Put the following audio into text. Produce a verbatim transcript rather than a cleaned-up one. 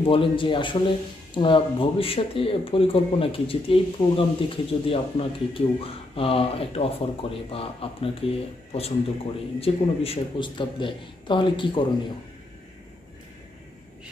বলেন যে আসলে ভবিষ্যতে পরিকল্পনা কি, যদি এই প্রোগ্রাম দেখে যদি আপনাকে কেউ একটা অফার করে বা আপনাকে পছন্দ করে যে কোনো বিষয়ে প্রস্তাব দেয়, তাহলে কি করণীয়?